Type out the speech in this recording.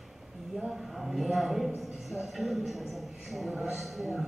Wir haben selbst.